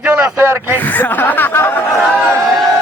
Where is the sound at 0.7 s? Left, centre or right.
Left.